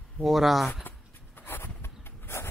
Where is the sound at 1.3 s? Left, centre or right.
Left.